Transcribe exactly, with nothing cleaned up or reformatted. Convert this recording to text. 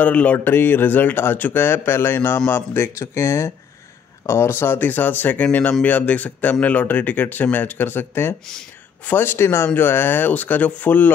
Lottery result आ चुका है। पहला इनाम आप देख चुके हैं और साथ ही साथ सेकंड इनाम भी आप देख सकते हैं, अपने लॉटरी टिकट से मैच कर सकते हैं। फर्स्ट इनाम जो आया है उसका जो फुल।